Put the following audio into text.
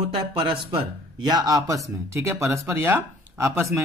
होता है परस्पर या आपस में, ठीक है, परस्पर या आपस में।